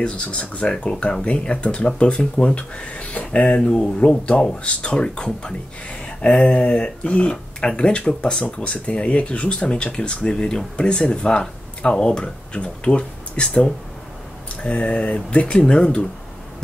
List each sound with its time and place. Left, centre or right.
0.0 s speech: left
3.6 s speech: left
6.0 s a sound: left
6.6 s speech: left